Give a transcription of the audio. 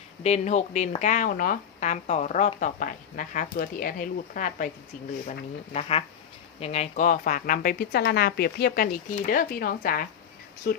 เด่น 6 เด่น 9 เนาะตามต่อรอบต่อไปนะคะ ตัวที่แอดให้รูดพลาดไปจริง ๆ เลยวันนี้นะคะ ยังไงก็ฝากนำไปพิจารณาเปรียบเทียบกันอีกทีเด้อพี่น้องจ๋าสุด